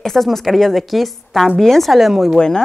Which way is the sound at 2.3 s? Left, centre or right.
Centre.